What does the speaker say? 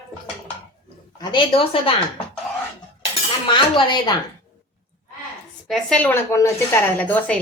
அதே தோசை தான், நான் மாவு அதே தான். ஸ்பெஷல் உனக்கு ஒன்று வச்சு தரேன் அதில் தோசையில்.